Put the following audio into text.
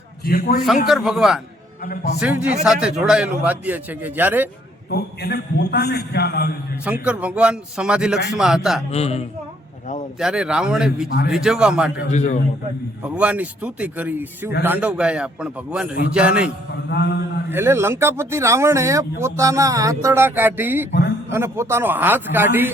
શંકર ભગવાન શિવજી સાથે જોડાયેલું વાદ્ય છે કે જ્યારે તો એને પોતાને ખ્યાલ આવે છે. શંકર ભગવાન સમાધિ લક્ષમાં હતા ત્યારે રાવણે રીઝવવા માટે ભગવાનની સ્તુતિ કરી, શિવ તાંડવ ગાયા, પણ ભગવાન રીઝ્યા નહીં. એટલે લંકાપતિ રાવણે પોતાના આંતરડા કાઢી અને પોતાનો હાથ કાઢી.